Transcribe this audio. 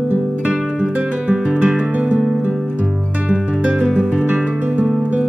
(no speech)